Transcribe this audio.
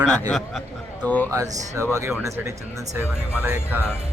आहे तो आज सहभागी होण्यासाठी चंदन साहेबांनी मला एक.